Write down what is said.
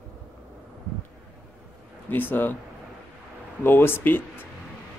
This lower speed.